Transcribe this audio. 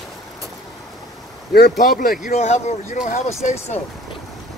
You're in public. You don't have a say so.